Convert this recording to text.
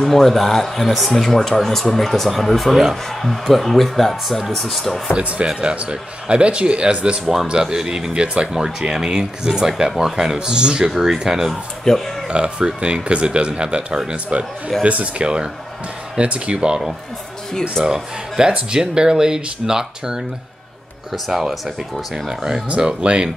More of that and a smidge more tartness would make this 100 for me. Yeah. But with that said, this is still it's fantastic. I bet you as this warms up, it even gets like more jammy because it's like that more kind of sugary kind of fruit thing because it doesn't have that tartness. But this is killer. And it's a cute bottle. It's cute. So that's Gin Barrel Aged Nocturne Chrysalis. I think we're saying that right. So Lane,